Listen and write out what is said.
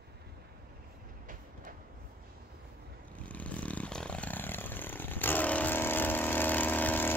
(no speech)